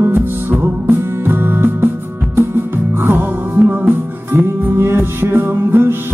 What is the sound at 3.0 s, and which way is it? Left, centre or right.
Music, right.